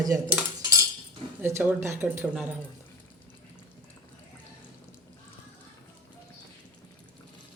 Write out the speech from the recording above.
भाजी आता याच्यावर झाकण ठेवणार आहोत.